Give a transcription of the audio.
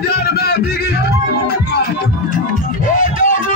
Ndị ọrụ be.